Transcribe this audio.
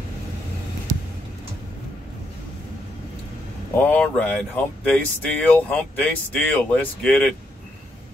All right, hump day steel, hump day steel. Let's get it.